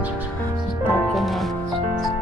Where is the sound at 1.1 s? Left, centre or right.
Centre.